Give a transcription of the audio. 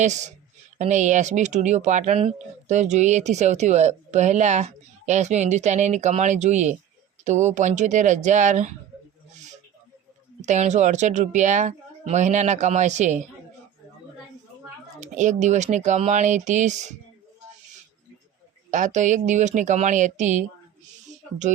S અને SB studio Patan. તો જોઈએથી સૌથી પહેલાં એસબી હિન્દુસ્તાનીની કમાણી જોઈએ તો 75,368 રૂપિયા મહિનાના કમાય છે. એક દિવસની કમાણી 30, આ તો એક દિવસની કમાણી હતી.